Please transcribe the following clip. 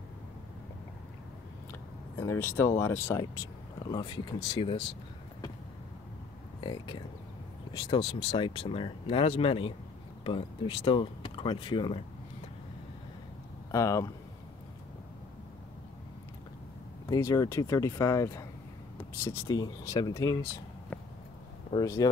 And there's still a lot of sipes. I don't know if you can see this. Yeah, you can. There's still some sipes in there. Not as many, but there's still quite a few in there. These are 235 60 17s, whereas the other